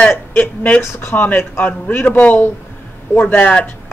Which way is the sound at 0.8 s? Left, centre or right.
Left.